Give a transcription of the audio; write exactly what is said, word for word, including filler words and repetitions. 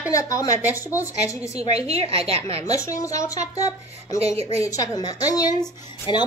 Chopping up all my vegetables. As you can see right here, I got my mushrooms all chopped up. I'm gonna get ready to chop up my onions, and I'll